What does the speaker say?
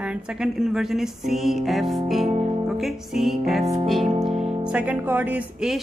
And second inversion is C F A. Okay, C F A. Second chord is A.